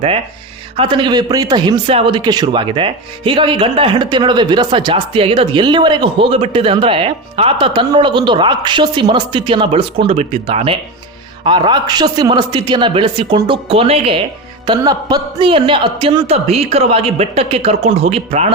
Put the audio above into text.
ಆತನಿಗೆ ವಿಪರೀತ ಹಿಂಸೆ ಆಗೋದಕ್ಕೆ ಶುರುವಾಗಿದೆ. ಹೀಗಾಗಿ ಗಂಡ ಹೆಂಡತಿ ನಡುವೆ ವಿರಸ ಜಾಸ್ತಿ ಆಗಿದೆ. ಅದು ಎಲ್ಲಿವರೆಗೂ ಹೋಗಿಬಿಟ್ಟಿದೆ ಅಂದ್ರೆ ಆತ ತನ್ನೊಳಗೊಂದು ರಾಕ್ಷಸಿ ಮನಸ್ಥಿತಿಯನ್ನ ಬೆಳೆಸ್ಕೊಂಡು ಬಿಟ್ಟಿದ್ದಾನೆ. ಆ ರಾಕ್ಷಸಿ ಮನಸ್ಥಿತಿಯನ್ನ ಬೆಳೆಸಿಕೊಂಡು ಕೊನೆಗೆ ತನ್ನ ಪತ್ನಿಯನ್ನೇ ಅತ್ಯಂತ ಭೀಕರವಾಗಿ ಬೆಟ್ಟಕ್ಕೆ ಕರ್ಕೊಂಡು ಹೋಗಿ ಪ್ರಾಣ.